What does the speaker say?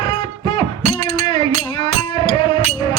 ನನಗ್ಯಾರು.